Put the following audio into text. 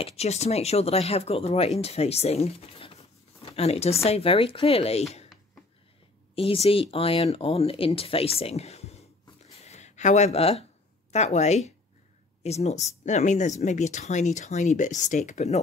Just to make sure that I have got the right interfacing, and it does say very clearly, easy iron on interfacing. However, that way is not, I mean, there's maybe a tiny, tiny bit of stick, but not